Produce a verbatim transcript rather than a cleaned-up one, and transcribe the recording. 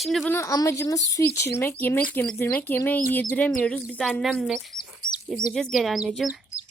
Şimdi bunun amacımız su içirmek, yemek yedirmek. Yemeği yediremiyoruz. Biz annemle yedireceğiz. Gel anneciğim.